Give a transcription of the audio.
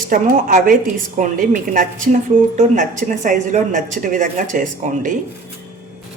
ఇష్టమో అవే తీసుకోండి. మీకు నచ్చిన ఫ్రూట్ నచ్చిన సైజులో నచ్చిన విధంగా చేసుకోండి.